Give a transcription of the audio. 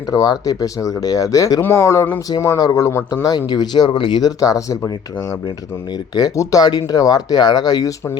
வார்த்தையை பேசினது கிடையாது. திருமாவளவனும் சீமானவர்களும் மட்டும்தான் இங்கே விஜய் அவர்களை எதிர்த்து அரசியல் பண்ணிட்டு இருக்காங்க அப்படின்றது ஒன்று இருக்கு. கூத்தாடின்ற வார்த்தையை அழகா யூஸ் பண்ணி